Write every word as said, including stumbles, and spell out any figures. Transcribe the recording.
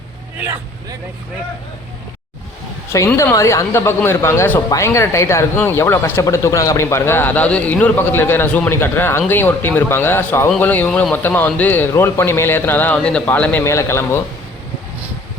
So இந்த மாதிரி அந்த பக்கமும் இருப்பாங்க. ஸோ பயங்கர டைட்டாக இருக்கும். எவ்வளோ கஷ்டப்பட்டு தூக்குனாங்க அப்படின்னு பாருங்க. அதாவது இன்னொரு பக்கத்தில் இருக்க நான் ஜூம் பண்ணி காட்டுறேன். அங்கேயும் ஒரு டீம் இருப்பாங்க. ஸோ அவங்களும் இவங்களும் மொத்தமாக வந்து ரோல் பண்ணி மேலே ஏற்றினா தான் வந்து இந்த பாலமே மேலே கிளம்பும்.